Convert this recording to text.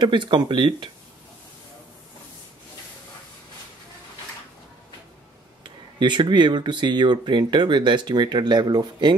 Setup is complete. You should be able to see your printer with the estimated level of ink.